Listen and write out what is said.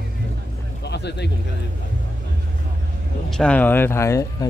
啊，所以这一股可以。现在有一台那。